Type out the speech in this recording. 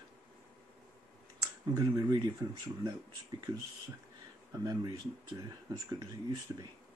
I'm going to be reading from some notes because my memory isn't as good as it used to be.